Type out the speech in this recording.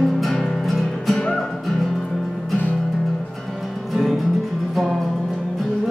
Think of all the